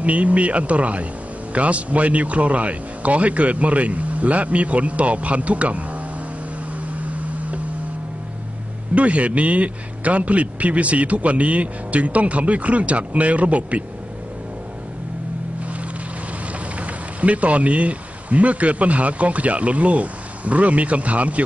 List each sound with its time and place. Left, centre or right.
0.0 s a man's voice: right
6.9 s a sound: right
8.9 s a man's voice: right
16.8 s speech: right